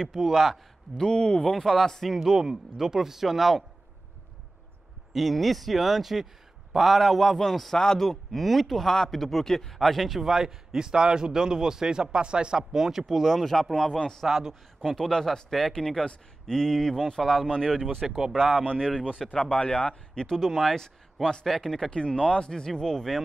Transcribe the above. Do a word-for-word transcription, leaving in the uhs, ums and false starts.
Pular do, vamos falar assim, do, do profissional iniciante para o avançado muito rápido, porque a gente vai estar ajudando vocês a passar essa ponte, pulando já para um avançado com todas as técnicas e vamos falar a maneira de você cobrar, a maneira de você trabalhar e tudo mais, com as técnicas que nós desenvolvemos.